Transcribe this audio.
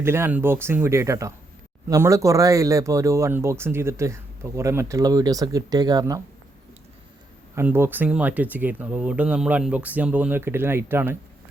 ഇതിലെ unboxing video ആയിട്ടാട്ടോ. നമ്മൾ കുറേ ആയില്ലേ ഇപ്പോൾ ഒരു അൺബോക്സിങ് ചെയ്തിട്ട്. ഇപ്പോൾ കുറേ മറ്റുള്ള വീഡിയോസൊക്കെ കിട്ടിയ കാരണം അൺബോക്സിങ് മാറ്റി വെച്ചിരിക്കുകയായിരുന്നു. അപ്പോൾ വീണ്ടും നമ്മൾ അൺബോക്സ് ചെയ്യാൻ പോകുന്ന കിടിലൻ ഐറ്റാണ്.